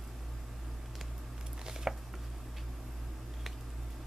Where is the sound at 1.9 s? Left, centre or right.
Centre.